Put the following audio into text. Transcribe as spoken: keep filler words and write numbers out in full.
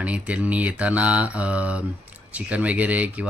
आणि त्यांनी येताना चिकन वगैरे किंवा.